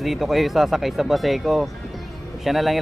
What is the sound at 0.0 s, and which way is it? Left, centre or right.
Speech, centre.